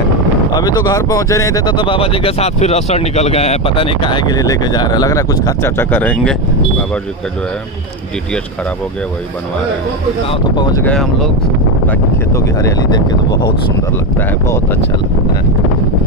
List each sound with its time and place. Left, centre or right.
0.6 s speech: centre
10.5 s speech: centre